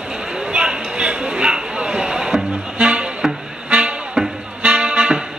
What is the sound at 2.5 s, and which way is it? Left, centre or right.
Music, right.